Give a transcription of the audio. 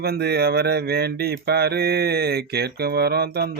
வந்து அவரை வேண்டி பாரு, கேட்கும் வரம் தந்து.